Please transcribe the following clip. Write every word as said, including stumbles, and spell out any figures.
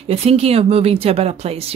You're thinking of moving to a better place.